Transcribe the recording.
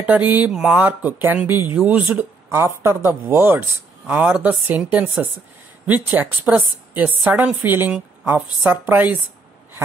Mark can be used after the words or the sentences which express a sudden feeling of surprise.